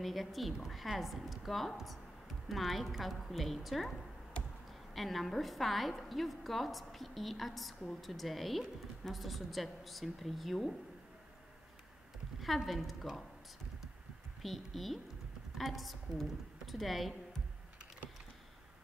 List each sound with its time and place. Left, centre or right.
0.0 s a woman's voice: centre
4.9 s a woman's voice: centre
12.4 s a woman's voice: centre
14.4 s a woman's voice: centre